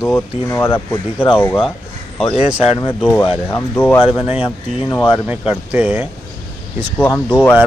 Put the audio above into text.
2-3 wire आपको दिख रहा होगा और ये साइड में 2 वायर है। हम 2 वायर में नहीं, हम 3 वायर में करते हैं। इसको हम 2 वायर।